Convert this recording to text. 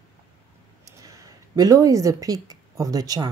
Below is the pic of the charm.